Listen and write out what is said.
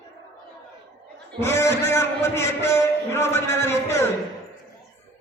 TS நகர் 38, வினோபதி நகர் 8.